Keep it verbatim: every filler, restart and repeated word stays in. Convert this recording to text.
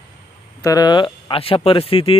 तर अशा परिस्थितीत.